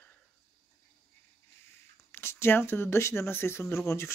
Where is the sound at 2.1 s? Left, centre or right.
Left.